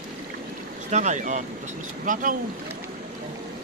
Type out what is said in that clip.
Basta kay, oh, tas na sigurado.